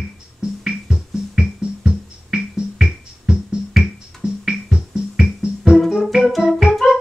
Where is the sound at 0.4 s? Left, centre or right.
Centre.